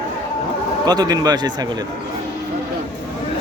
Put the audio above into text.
কতদিন বয়স এই ছাগলের?